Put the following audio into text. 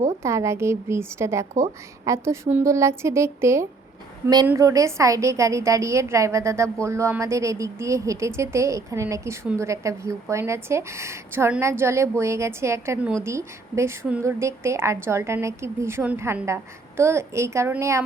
তার আগে এই ব্রিজটা দেখো, এত সুন্দর লাগছে দেখতে। মেন রোডের সাইডে গাড়ি দাঁড়িয়ে ড্রাইভার দাদা বলল আমাদের এদিক দিয়ে হেঁটে যেতে, এখানে নাকি সুন্দর একটা ভিউ পয়েন্ট আছে। ঝর্ণার জলে বয়ে গেছে একটা নদী, বেশ সুন্দর দেখতে, আর জলটা নাকি ভীষণ ঠান্ডা। তো এই কারণে।